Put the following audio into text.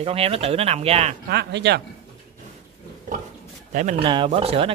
Thì con heo nó tự nó nằm ra đó, thấy chưa? Để mình bóp sữa nó.